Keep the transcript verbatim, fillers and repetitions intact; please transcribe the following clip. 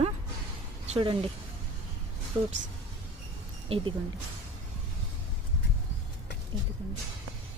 చూడండి ఫ్రూట్స్. ఇదిగోండి, ఇదిగోండి.